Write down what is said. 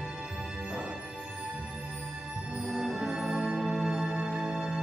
(no speech)